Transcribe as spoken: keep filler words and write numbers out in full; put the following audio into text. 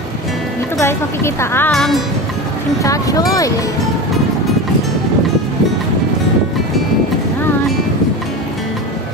Dito guys, makikita ang Tsim Sha Tsui. Ayan.